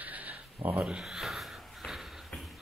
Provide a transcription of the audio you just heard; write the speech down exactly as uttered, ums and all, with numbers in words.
और।